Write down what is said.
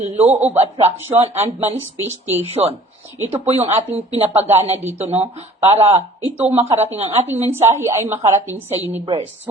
Law of Attraction and Manifestation. Ito po yung ating pinapagana dito, no? Para ito makarating, ang ating mensahe ay makarating sa universe.